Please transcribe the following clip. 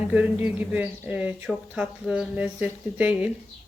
Göründüğü gibi çok tatlı, lezzetli değil.